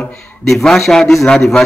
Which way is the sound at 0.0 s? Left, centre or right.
Centre.